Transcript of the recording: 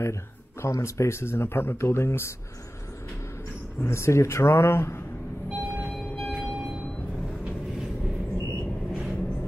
Common spaces in apartment buildings in the city of Toronto.